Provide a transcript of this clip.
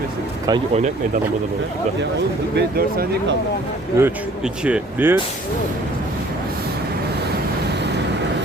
Kanki oynak meydanımıza doğru şurada. Ya oğlum 4 saniye kaldı. 3, 2, 1.